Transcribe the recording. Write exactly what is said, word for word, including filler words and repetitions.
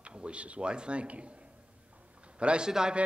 Oh, he says, why, thank you. But I said, I've had